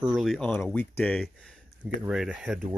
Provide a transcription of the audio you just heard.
Early on a weekday. I'm getting ready to head to work.